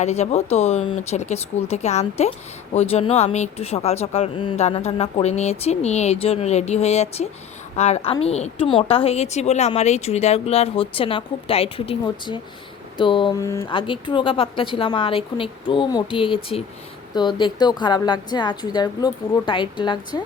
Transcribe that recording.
বাইরে যাব, তো ছেলেকে স্কুল থেকে আনতে, ওই জন্য আমি একটু সকাল সকাল রান্না টান্না করে নিয়েছি, নিয়ে এই জন্য রেডি হয়ে যাচ্ছি। আর আমি একটু মোটা হয়ে গেছি বলে আমার এই চুড়িদারগুলো আর হচ্ছে না, খুব টাইট ফিটিং হচ্ছে। তো আগে একটু রোগা পাতলা ছিলাম, আর এখন একটু মোটিয়ে গেছি, তো দেখতেও খারাপ লাগছে। আর চুড়িদারগুলো পুরো টাইট লাগছে।